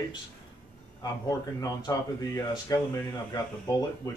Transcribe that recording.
I'm working on top of the Skeleminion. I've got the bullet, which